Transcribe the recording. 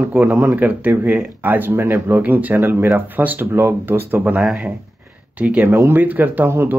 को नमन करते हुए आज मैंने ब्लॉगिंग चैनल मेरा फर्स्ट ब्लॉग दोस्तों बनाया है। ठीक है, मैं उम्मीद करता हूं।